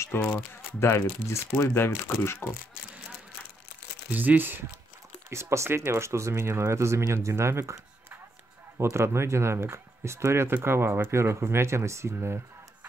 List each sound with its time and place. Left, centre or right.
0.1 s speech: left
0.7 s speech: left
4.1 s speech: right
5.3 s speech: right
8.9 s speech: right